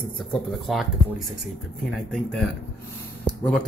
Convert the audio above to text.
Since the flip of the clock to 46,815, I think that we're looking.